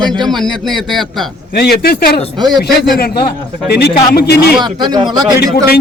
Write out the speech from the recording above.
त्यांच्या म्हणण्यात नाही येते आता. नाही येतेच तर, विषयच नाही त्यांचा. त्यांनी कामं केली. आता 1.5 कोटी.